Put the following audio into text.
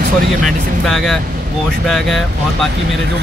Sorry ये medicine bag है, wash bag है और बाकी मेरे जो।